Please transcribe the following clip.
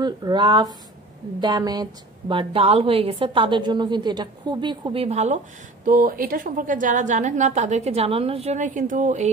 Rough, damage বা ডাল হয়ে গেছে তাদের জন্য কিন্তু এটা খুবই খুবই ভালো। তো এটা সম্পর্কে যারা জানেন না তাদেরকে জানানোর জন্য কিন্তু এই।